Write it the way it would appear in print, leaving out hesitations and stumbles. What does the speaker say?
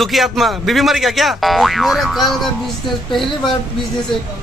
दुखी आत्मा, बीबी मर गया क्या? मेरा कल का बिजनेस, पहली बार बिजनेस है।